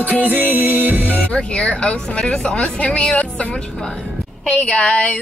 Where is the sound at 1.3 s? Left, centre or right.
Left.